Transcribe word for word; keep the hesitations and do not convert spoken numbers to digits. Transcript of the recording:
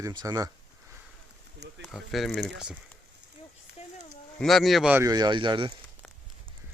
Sana. Aferin benim kızım. Yok, istemiyorum baba. Bunlar niye bağırıyor ya ileride?